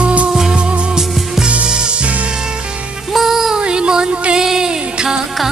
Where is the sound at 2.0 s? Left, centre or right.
Right.